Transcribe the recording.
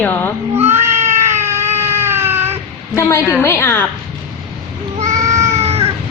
หรอ ทำไมถึงไม่อาบ?